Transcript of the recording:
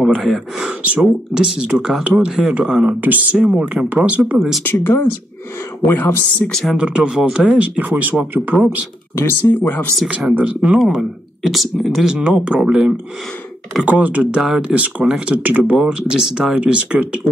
Over here. So this is the cathode, here the anode. The same working principle. Let's check, guys. We have 600 of voltage. If we swap the probes, do you see we have 600? Normal. There is no problem because the diode is connected to the board. This diode is good.